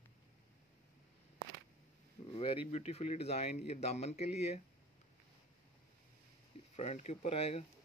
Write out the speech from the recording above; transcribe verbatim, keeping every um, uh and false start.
Very beautifully design. ये दामन के लिए फ्रंट के ऊपर आएगा।